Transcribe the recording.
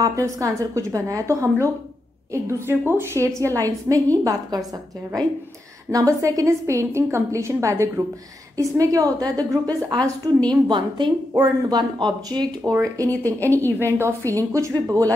आपने उसका आंसर कुछ बनाया, तो हम लोग एक दूसरे को शेप्स या लाइंस में ही बात कर सकते हैं, right. Number second is painting completion by the group. इसमें क्या होता है, the group is asked to name one thing और one object और anything, any event और फीलिंग, कुछ भी बोला।